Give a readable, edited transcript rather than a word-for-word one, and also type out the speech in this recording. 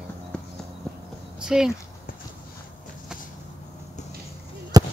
Sí.